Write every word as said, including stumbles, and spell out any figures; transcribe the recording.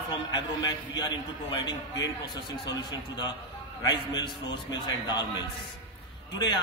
From Agromech, we are into providing grain processing solution to the rice mills, flour mills and dal mills. Today